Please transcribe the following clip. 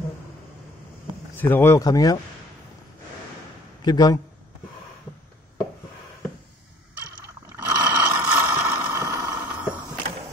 See the oil coming out? Keep going.